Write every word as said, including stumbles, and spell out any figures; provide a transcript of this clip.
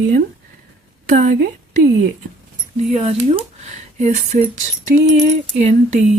N ತಾಗೆ T A, D R U S H T A N T.